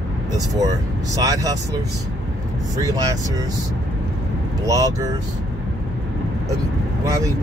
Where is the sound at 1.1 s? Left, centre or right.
Centre.